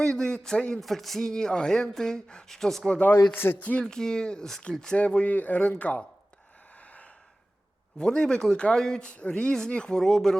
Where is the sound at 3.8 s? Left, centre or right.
Centre.